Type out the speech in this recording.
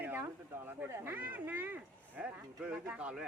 না না। হ্যাঁ, দুটোই হয়তো কালো।